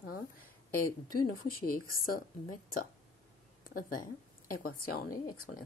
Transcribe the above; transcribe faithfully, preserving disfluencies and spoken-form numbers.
e dy në fuqi x me t. Dhe ekuacioni eksponencial.